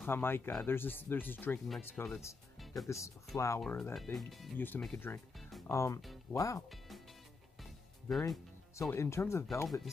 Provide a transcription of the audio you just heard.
Jamaica. There's this drink in Mexico that's got this flower that they use to make a drink. Wow. So in terms of velvet, this